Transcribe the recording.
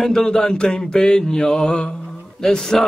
Sentono tanto impegno. E sa.